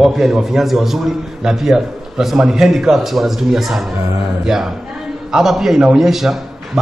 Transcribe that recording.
Wao pia ni wafinyanzi wazuri na pia tunasema ni handicraft wanazitumia sana. Yeah. Hapa pia inaonyesha.